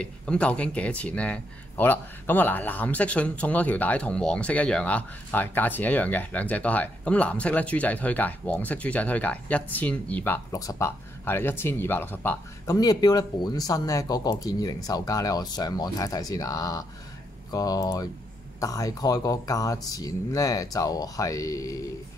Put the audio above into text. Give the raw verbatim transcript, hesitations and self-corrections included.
咁究竟幾多錢呢？好啦，咁啊嗱，藍色送送多條帶同黃色一樣啊，係價錢一樣嘅，兩隻都係。咁藍色咧豬仔推介，黃色豬仔推介一千二百六十八，係啦，一千二百六十八。咁呢隻錶咧本身咧嗰個建議零售價咧，我上網睇一睇先啊，個大概個價錢咧就係。